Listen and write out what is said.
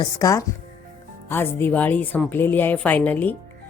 नमस्कार. आज दिवाळी संपलेली आहे फायनली.